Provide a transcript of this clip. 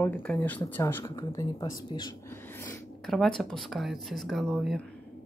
Конечно, тяжко, когда не поспишь. Кровать опускается изголовье.